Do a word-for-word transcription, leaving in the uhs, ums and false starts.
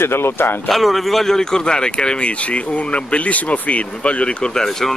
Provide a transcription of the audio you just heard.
Dall'ottanta. Allora vi voglio ricordare, cari amici, un bellissimo film, vi voglio ricordare, se non